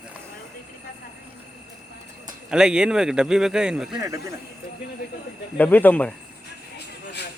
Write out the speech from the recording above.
ಅಲ್ಲ, ಏನು ಬೇಕು? ಡಬ್ಬಿ ಬೇಕಾ, ಏನು ಬೇಕು? ಡಬ್ಬಿ ತೊಂಬರ್ರಿ.